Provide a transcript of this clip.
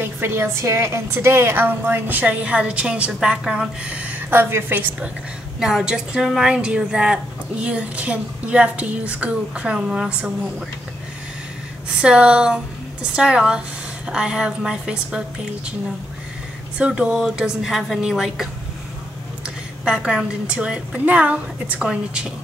Videos here, and today I'm going to show you how to change the background of your Facebook. Now, just to remind you that you have to use Google Chrome or else it won't work. So to start off, I have my Facebook page, you know, so dull, doesn't have any like background into it, but now it's going to change.